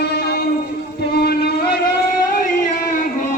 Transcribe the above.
15।